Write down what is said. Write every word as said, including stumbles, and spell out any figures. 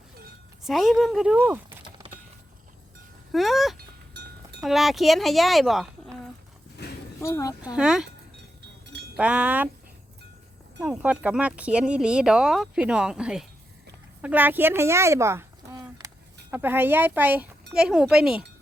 ใส่เบิ่งก็ดู ฮะ บักลาเขียนให้ยายบ่ นี่หัวใจ ฮะ ปาด น้องพอดกับมักเขียนอีหลีดอกพี่น้องเอ้ย บักลาเขียนให้ยายบ่ เอาไปให้ยายไปยายหูไปนี่